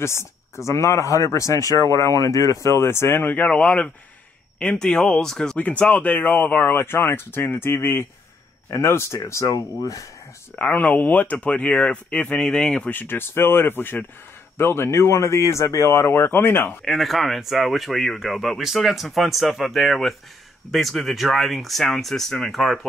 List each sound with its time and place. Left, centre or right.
0.0 s speech: left; by 5.6 s centre
5.6 s speech: centre; by 10.0 s left
10.5 s speech: left
12.9 s speech: left
16.8 s speech: centre